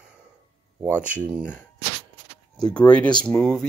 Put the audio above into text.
Watching the greatest movie.